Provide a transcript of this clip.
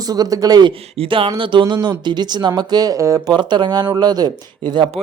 സുഹൃത്തുക്കളെ, ഇതാണെന്ന് തോന്നുന്നു തിരിച്ച് നമുക്ക് പുറത്തിറങ്ങാനുള്ളത്. ഇത് അപ്പോൾ.